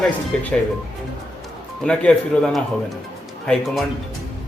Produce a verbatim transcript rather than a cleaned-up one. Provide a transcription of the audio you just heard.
সিদ্দিক সাহেবের, ওনাকে আর ফেরত আনা হবে না। High command.